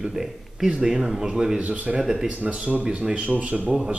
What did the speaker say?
Людей. Піст дає нам можливість зосередитись на собі, знайшовши Бога.